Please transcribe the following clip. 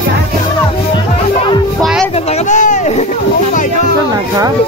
Pai ka sa de. Oh my God. Nangkha.